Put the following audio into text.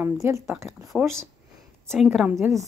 ديال الدقيق الفورص، 90 غرام ديال.